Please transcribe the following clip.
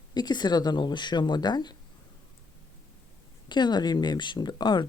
İki sıradan oluşuyor model. Kenar ilmeğimi şimdi ördüm.